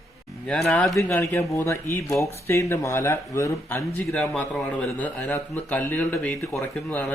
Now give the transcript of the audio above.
ഞാൻ ആദ്യം കാണിക്കാൻ പോകുന്ന ഈ ബോക്സ് ചെയിന്റെ മാല വെറും 5 ഗ്രാം മാത്രമാണ് വരുന്നത്. അതിനകത്തുനിന്ന് കല്ലുകളുടെ വെയിറ്റ് കുറയ്ക്കുന്നതാണ്.